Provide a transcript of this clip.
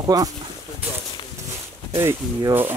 Qua e io.